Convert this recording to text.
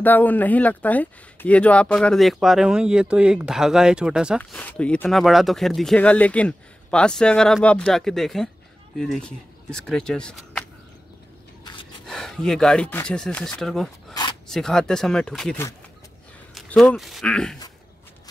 वो नहीं लगता है। ये जो आप अगर देख पा रहे हो ये तो एक धागा है छोटा सा, तो इतना बड़ा तो खैर दिखेगा, लेकिन पास से अगर अब आप जाके देखें तो ये देखिए स्क्रैचेस। ये गाड़ी पीछे से सिस्टर को सिखाते समय ठुकी थी। सो।